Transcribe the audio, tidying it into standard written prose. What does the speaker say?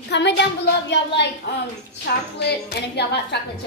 Comment down below if y'all like chocolate and if y'all like chocolate.